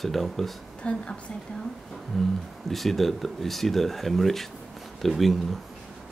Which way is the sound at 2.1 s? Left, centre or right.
Centre.